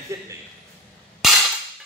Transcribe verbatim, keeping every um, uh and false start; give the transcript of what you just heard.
Hit me.